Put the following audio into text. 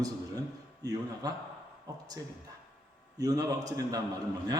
원소들은 이온화가 억제된다. 이온화가 억제된다는 말은 뭐냐?